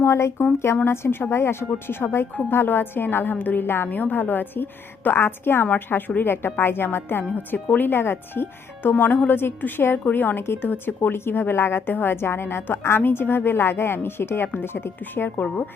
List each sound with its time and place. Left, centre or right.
0.0 s speech: left
0.9 s a woman's voice: left
3.8 s speech: left
13.0 s speech: left
15.4 s a woman's voice: left